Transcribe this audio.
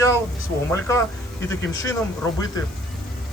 Свого малька і таким чином робити.